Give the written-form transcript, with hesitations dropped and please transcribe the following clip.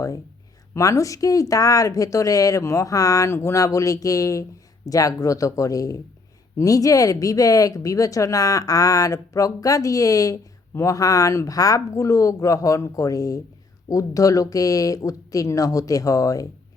মানুষকেই তার ভেতরের মহান গুণাবলীকে জাগ্রত করে নিজের বিবেক বিবেচনা আর প্রজ্ঞা দিয়ে মহান ভাবগুলো গ্রহণ করে ঊর্ধ্বলোকে উত্তীর্ণ হতে হয়।